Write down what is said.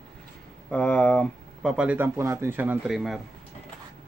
Papalitan po natin siya ng trimmer.